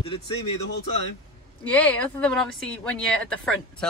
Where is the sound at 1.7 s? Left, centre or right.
Centre.